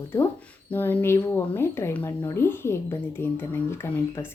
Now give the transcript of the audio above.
ನೀವು ಒಮ್ಮೆ ಟ್ರೈ ಮಾಡಿ ನೋಡಿ ಹೇಗೆ ಬಂದಿದೆ ಅಂತ ನನಗೆ ಕಮೆಂಟ್ ಬಾಕ್ಸ್.